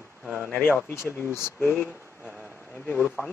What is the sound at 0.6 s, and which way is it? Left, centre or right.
Speech, left.